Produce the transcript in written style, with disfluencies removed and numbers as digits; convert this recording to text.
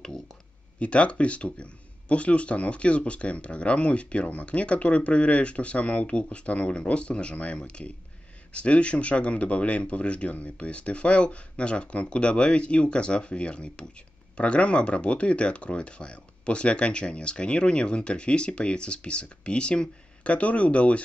Outlook. Итак, приступим. После установки запускаем программу и в первом окне, которое проверяет, что сам Outlook установлен, просто нажимаем ОК. Следующим шагом добавляем поврежденный PST файл, нажав кнопку «Добавить» и указав верный путь. Программа обработает и откроет файл. После окончания сканирования в интерфейсе появится список писем, которые удалось